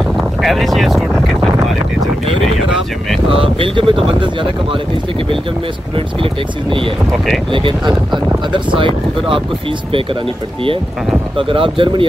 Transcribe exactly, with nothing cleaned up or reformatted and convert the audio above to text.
तो एवरेज ये स्टूडेंट कितना कमा लेते हैं जर्मनी में या बेल्जियम में? बेल्जियम में तो बंदे ज़्यादा कमा लेते हैं, इसलिए कि बेल्जियम में स्टूडेंट्स के लिए टैक्सीज नहीं है। ओके। लेकिन अदर साइड उधर आपको फीस पे करानी पड़ती है। हाँ, हाँ। तो अगर आप जर्मनी।